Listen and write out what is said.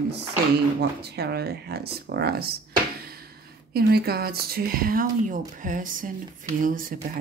See what tarot has for us in regards to how your person feels about